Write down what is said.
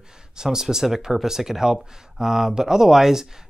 Some specific purpose it could help. But otherwise,